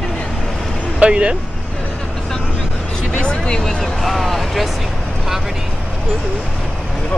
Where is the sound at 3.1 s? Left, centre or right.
Left.